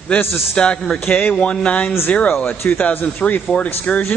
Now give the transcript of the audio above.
This is stock number K190, a 2003 Ford Excursion.